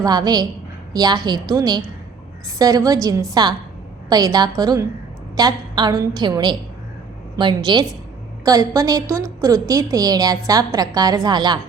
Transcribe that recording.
व्हावे या हेतूने सर्व जिन्सा पैदा करून त्यात आणून ठेवणे म्हणजेच कल्पनेतून कृतीत येण्याचा प्रकार झाला.